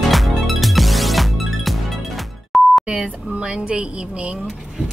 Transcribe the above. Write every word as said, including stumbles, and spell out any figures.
It is Monday evening.